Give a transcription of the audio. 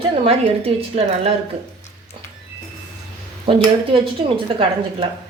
இந்த மாதிரி எடுத்து வச்சுக்கலாம், நல்லாயிருக்கு. கொஞ்சம் எடுத்து வச்சுட்டு மிச்சத்தை கடைஞ்சிக்கலாம்.